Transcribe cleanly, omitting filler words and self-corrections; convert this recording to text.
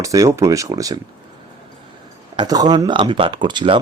প্রবেশ করেছেন। এতক্ষণ আমি পাঠ করছিলাম।